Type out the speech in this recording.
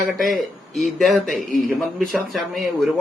ആകട്ടെ ഈ ഇദ്ദേഹത്തെ, ഈ ഹിമന്ത ബിശ്വ ശർമ്മയെ.